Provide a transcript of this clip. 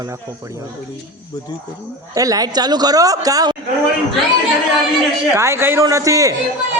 નાખવો પડ્યો. બધું કર્યું. એ લાઈટ ચાલુ કરો. કાંઈ કર્યું નથી.